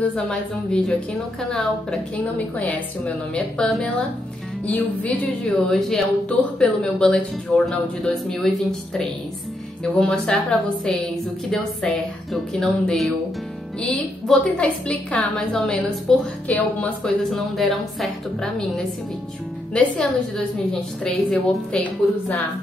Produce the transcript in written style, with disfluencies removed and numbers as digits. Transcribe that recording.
A mais um vídeo aqui no canal. Para quem não me conhece, o meu nome é Pamela e o vídeo de hoje é um tour pelo meu Bullet Journal de 2023. Eu vou mostrar para vocês o que deu certo, o que não deu e vou tentar explicar mais ou menos por que algumas coisas não deram certo para mim nesse vídeo. Nesse ano de 2023 eu optei por usar